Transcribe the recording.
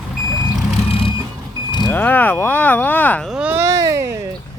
เออ ว้า ว้า เอ้ย